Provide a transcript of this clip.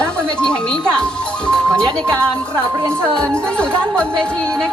ด้านบนเวทีแห่งนี้ค่ะ ขออนุญาตในการกราบเรียนเชิญขึ้นสู่ด้านบนเวทีนะ